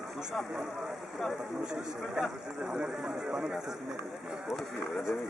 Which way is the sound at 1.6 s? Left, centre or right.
Centre.